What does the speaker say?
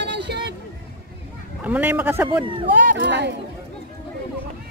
Amo na yung makasabod. Ala.